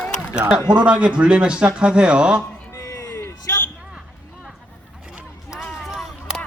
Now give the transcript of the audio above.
자, 호루라기 불리면 시작하세요.